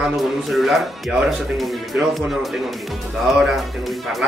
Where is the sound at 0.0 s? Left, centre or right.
Centre.